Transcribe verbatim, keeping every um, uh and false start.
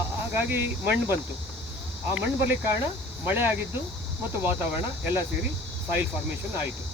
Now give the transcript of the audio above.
ಹಾಗಾಗಿ ಮಣ್ಣು ಬಂತು. ಆ ಮಣ್ಣು ಬರ್ಲಿಕ್ಕೆ ಕಾರಣ ಮಳೆ ಆಗಿದ್ದು ಮತ್ತು ವಾತಾವರಣ ಎಲ್ಲ ಸೇರಿ ಸಾಯಿಲ್ ಫಾರ್ಮೇಷನ್ ಆಯಿತು.